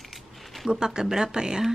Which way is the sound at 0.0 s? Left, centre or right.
Centre.